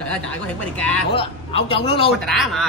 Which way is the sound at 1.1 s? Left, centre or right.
Centre.